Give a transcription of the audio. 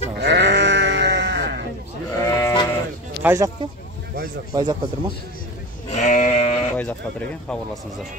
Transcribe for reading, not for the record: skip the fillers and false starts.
Қай жақтікі? Байзақ. Байзақта тұр ма? Байзақта тұр екен, хабарласыңыздар.